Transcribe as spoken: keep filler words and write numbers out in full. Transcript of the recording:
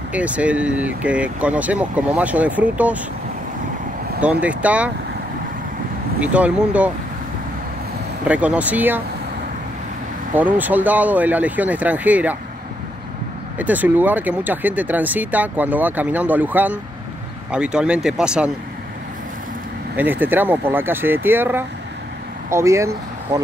Es el que conocemos como Mayo de Frutos, donde está y todo el mundo reconocía por un soldado de la Legión extranjera. Este es un lugar que mucha gente transita cuando va caminando a Luján. Habitualmente pasan en este tramo por la calle de tierra o bien por